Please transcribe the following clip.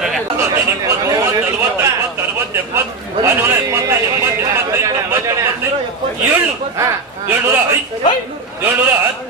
15, 20, 30, 40, 50, 60, 70, 675, 80, 85, 90, 95, 700, 705, 710.